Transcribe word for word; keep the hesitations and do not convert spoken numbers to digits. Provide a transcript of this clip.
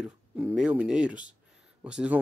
E-mail mineiros, vocês vão